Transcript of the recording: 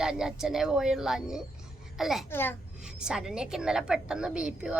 അച്ഛനെ പോയുള്ളഞ്ഞ് അല്ലേ? ശരണ്യക്ക് ഇന്നലെ പെട്ടെന്ന് BP.